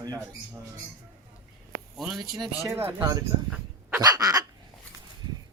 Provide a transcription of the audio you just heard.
Onun içine bir şey ver Tarık'a.